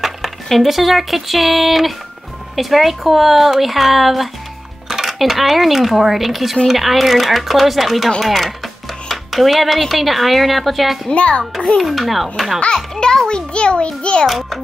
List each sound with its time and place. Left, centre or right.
0.5 s speech: centre
11.1 s a child's voice: left
11.8 s speech: centre
12.7 s music: centre
13.5 s a child's voice: left
14.2 s speech: centre